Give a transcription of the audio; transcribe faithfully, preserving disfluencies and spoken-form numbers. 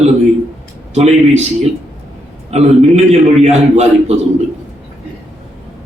அல்லது தொலைபேசியில் அல்லது மின்னஞ்சல் வழியாக விவாதிப்பது உண்டு.